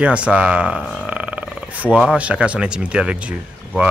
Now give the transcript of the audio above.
Chacun a sa foi, chacun a son intimité avec Dieu. Voilà.